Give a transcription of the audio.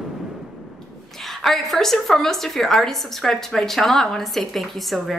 All right, first and foremost, if you're already subscribed to my channel, I want to say thank you so very